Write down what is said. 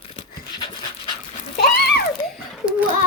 Wow.